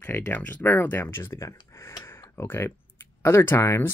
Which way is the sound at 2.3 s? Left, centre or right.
Left.